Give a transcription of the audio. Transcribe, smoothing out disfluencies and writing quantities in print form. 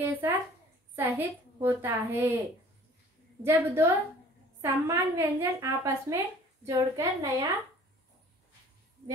के साथ सहित होता है। जब दो समान व्यंजन आपस में जोड़कर नया।